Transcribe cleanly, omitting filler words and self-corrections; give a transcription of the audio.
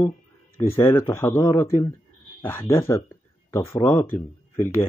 رسالة حضارة أحدثت طفرات في الجاهلية.